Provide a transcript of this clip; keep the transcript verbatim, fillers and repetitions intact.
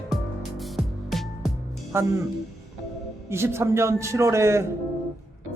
한 이십삼 년 칠월에.